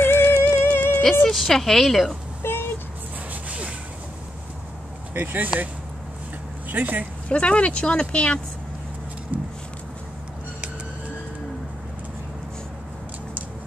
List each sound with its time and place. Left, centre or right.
0.0 s music: left
0.3 s music: left
1.3 s a woman's voice: centre
2.4 s vehicle: left
3.4 s a sound: right
5.1 s speech: right
6.7 s speech: right
7.2 s speech: left
9.3 s a sound: right